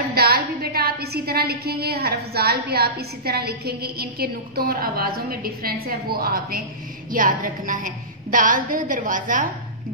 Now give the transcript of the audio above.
दाल भी बेटा आप इसी तरह लिखेंगे, हरफ ज़ाल भी आप इसी तरह लिखेंगे। इनके नुक्तों और आवाज़ों में डिफरेंस है, वो आपने याद रखना है। दाल द दरवाज़ा।